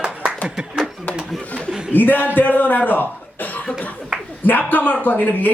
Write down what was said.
ಇದೆ ಅಂತ ಹೇಳಿದವನು ಯಾರು? ಜ್ಞಾಪಕ ಮಾಡ್ಕೊ ನಿನಗೆ.